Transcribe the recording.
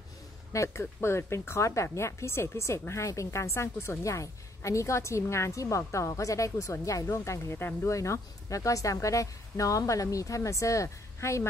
ในเปิดเป็นคอร์สแบบเนี้ยพิเศษพิเศษมาให้เป็นการสร้างกุศลใหญ่ อันนี้ก็ทีมงานที่บอกต่อก็จะได้กุศลใหญ่ร่วมกันกับแตมด้วยเนาะแล้วก็แตมก็ได้น้อมบารมีท่านมาสเตอร์ให้มา